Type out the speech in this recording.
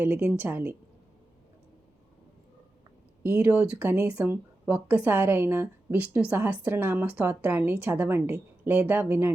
వెలిగించాలి. ఈరోజు కనీసం ఒక్కసారైనా విష్ణు సహస్రనామ స్తోత్రాన్ని చదవండి లేదా వినండి.